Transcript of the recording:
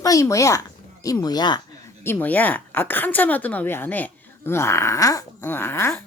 빵이 뭐야? 이 뭐야? 이 뭐야? 아까 한참 하더만 왜 안 해? 으아, 으아.